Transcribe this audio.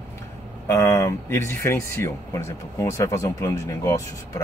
Eles diferenciam, por exemplo, quando você vai fazer um plano de negócios.